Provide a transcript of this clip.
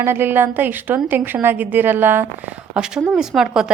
ಕಾಣಲಿಲ್ಲ ಅಂತ ಇಷ್ಟೊಂದು ಟೆನ್ಷನ್ ಆಗಿದ್ದೀರಲ್ಲ, ಅಷ್ಟೊಂದು ಮಿಸ್ ಮಾಡ್ಕೋತಾ.